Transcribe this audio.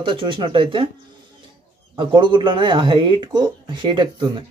తర్వాత చూసినట్టయితే ఆ కోడిగుడ్లు అనేది ఆ హీట్కు హీట్ ఎక్కుతుంది.